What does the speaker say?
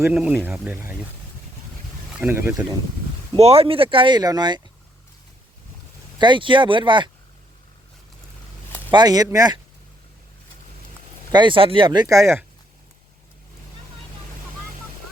พื้นน้ำมันนี่ครับได้หลายอยู่ อันนั้นก็เป็นถนนบอยมีแต่ไก่แล้วหน่อย ไก่เคี้ยเบิดว่า ปลาเห็ดเมีย ไก่สัตว์เรียบเลยไก่อะ